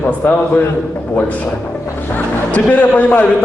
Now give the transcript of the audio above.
Поставил бы больше. Теперь я понимаю.